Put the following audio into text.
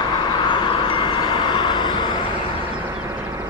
(no speech)